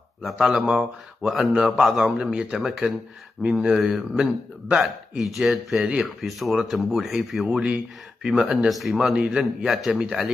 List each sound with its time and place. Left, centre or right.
0.2 s a man's voice: centre
7.5 s a man's voice: centre
8.9 s a man's voice: centre
9.7 s speech: centre